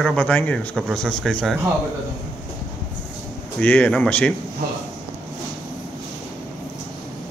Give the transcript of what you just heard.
जरा बताएंगे उसका प्रोसेस कैसा है? हाँ, बताता हूँ। ये है ना मशीन? हाँ।